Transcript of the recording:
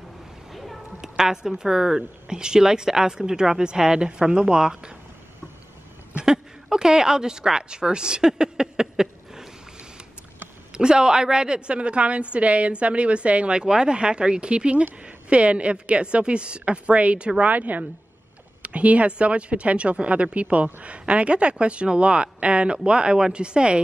Ask him for, she likes to ask him to drop his head from the walk. Okay, I'll just scratch first. So I read some of the comments today and somebody was saying, like, why the heck are you keeping Finn if Sophie's afraid to ride him? He has so much potential for other people. And I get that question a lot. And what I want to say